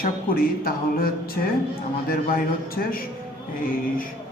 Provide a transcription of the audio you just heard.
হিসাব করি, তাহলে হচ্ছে আমাদের বাহির হচ্ছে এই।